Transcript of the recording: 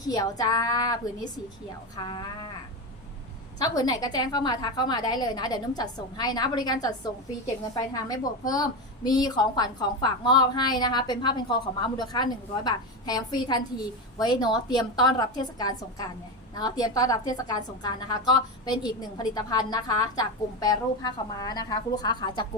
ขียวจ้าผืนนี้สีเขียวค่ะ ชอบผืนไหนก็แจ้งเข้ามาทักเข้ามาได้เลยนะ เดี๋ยวนุ่มจัดส่งให้นะ บริการจัดส่งฟรีเก็บเงินปลายทางไม่บวกเพิ่ม มีของขวัญของฝากมอบให้นะคะ เป็นผ้าพันคอของม้ามูลค่า 100 บาท แถมฟรีทันทีไว้เนาะเตรียมต้อนรับเทศกาลสงกรานต์ไงเนาะเตรียมต้อนรับเทศกาลสงกรานต์นะคะ ก็เป็นอีกหนึ่งผลิตภัณฑ์นะคะ จากกลุ่มแปรรูปผ้าขาวม้านะคะ คุณลูกค้าขาจากกลุ่ม